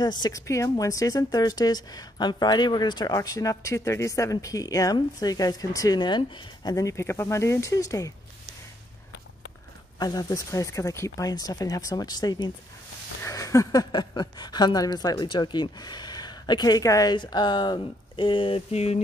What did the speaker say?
6 p.m. Wednesdays and Thursdays. On Friday, we're going to start auctioning off 2:37 p.m. so you guys can tune in. And then you pick up on Monday and Tuesday. I love this place because I keep buying stuff and have so much savings. I'm not even slightly joking. Okay, guys, if you